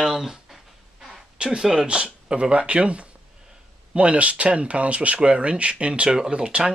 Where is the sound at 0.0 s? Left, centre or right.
Centre.